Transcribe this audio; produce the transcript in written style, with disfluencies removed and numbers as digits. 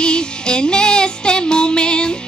En este momento.